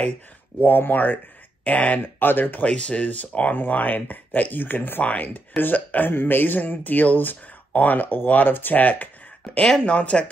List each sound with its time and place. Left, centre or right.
0.6 s speech: left
9.6 s speech: centre